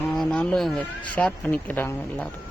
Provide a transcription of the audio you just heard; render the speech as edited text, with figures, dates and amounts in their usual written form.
அதனால் ஷேர் பண்ணிக்கிறாங்க எல்லோரும்.